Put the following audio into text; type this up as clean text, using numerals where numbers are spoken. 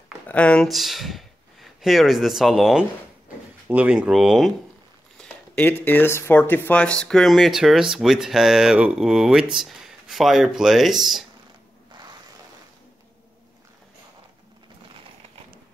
And here is the salon, living room. It is 45 square meters with fireplace.